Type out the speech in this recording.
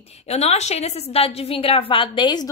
Eu não achei necessidade de vir gravar desde